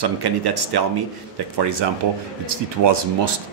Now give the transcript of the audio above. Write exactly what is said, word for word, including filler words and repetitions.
Some candidates tell me that, for example, it was most.